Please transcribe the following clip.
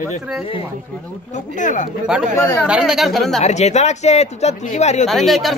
अरे जेचा अक्षय, तुझी बारी होती.